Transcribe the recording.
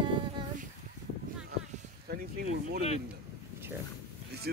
If anything, we're motivating them. True.